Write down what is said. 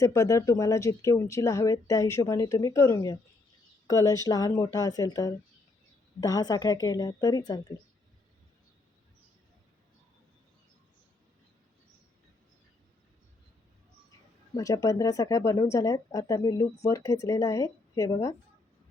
ते पदर तुम्हाला जितके उंचीला हवेत त्या हिशोबाने तुम्ही करून घ्या. कलश लहान मोठा असेल तर 10 साखळ्या केल्या तरी चालतील. माझ्या 15 साखळ्या बनवून झाल्या आहेत. आता मी लूप वर खेचलेला आहे, हे बघा.